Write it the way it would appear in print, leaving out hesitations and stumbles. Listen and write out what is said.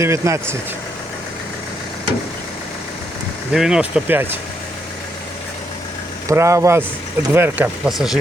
19. 95. Права дверка пасажира.